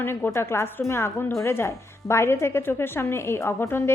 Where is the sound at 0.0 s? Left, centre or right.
Left.